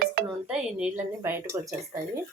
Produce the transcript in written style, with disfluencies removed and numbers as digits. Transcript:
వేసుకుని ఉంటే ఈ నీళ్ళన్నీ బయటకు వచ్చేస్తాయి.